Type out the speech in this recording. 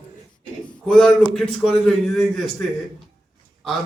కోదాడలో kids కాలేజ్లో engineering చేస్తే.